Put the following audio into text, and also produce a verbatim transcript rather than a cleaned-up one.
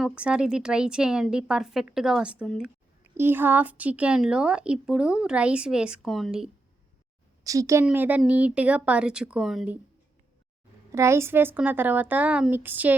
ఒకసారి ఇది ట్రై చేయండి, పర్ఫెక్ట్గా వస్తుంది. ఈ హాఫ్ చికెన్లో ఇప్పుడు రైస్ వేసుకోండి. చికెన్ మీద నీట్గా పరుచుకోండి. రైస్ వేసుకున్న తర్వాత మిక్స్ చే.